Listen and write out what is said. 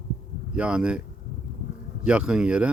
Yani yakın yere.